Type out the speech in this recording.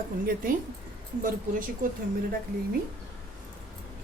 टाकून घेते. भरपूर अशी कोथिंबीर टाकली मी.